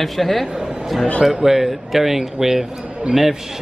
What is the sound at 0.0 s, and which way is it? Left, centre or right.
A man's voice, centre.